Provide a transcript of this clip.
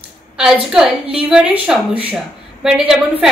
আজকাল লিভারের সমস্যা, মানে যেমন।